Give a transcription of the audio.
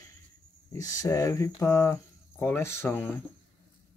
E serve para coleção, né?